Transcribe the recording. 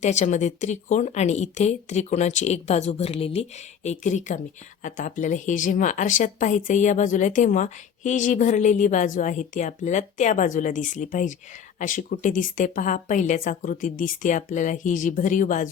त्याच्यामध्ये त्रिकोण आणि इथे त्रिकोणाची एक बाजू भरलेली, एक रिकामी. आता आपल्याला हे जेव्हा आरशात पाहायचं या बाजूला, तेव्हा ही जी भरलेली बाजू आहे ती आपल्याला त्या बाजूला दिसली पाहिजे. अशी कुठे दिसते पहा, पहिल्याच आकृतीत दिसते आपल्याला ही जी भरीव बाजू.